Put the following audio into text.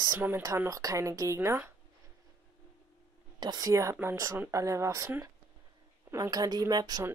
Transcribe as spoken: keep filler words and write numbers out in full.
Ist momentan noch keine Gegner. Dafür hat man schon alle Waffen. Man kann die Map schon.